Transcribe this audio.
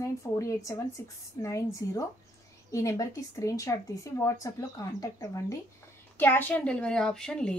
9487690 ఈ నెంబర్కి screen shot తీసి వాట్సాప్లో కాంటాక్ట్ అవ్వండి. Cash on delivery option లేదు.